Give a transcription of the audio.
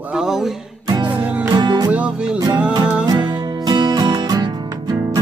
While we sitting at the well lives.